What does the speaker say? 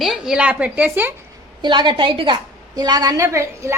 ఇలా పెట్టేసి ఇలాగ టైట్గా ఇలాగనే ఇలా.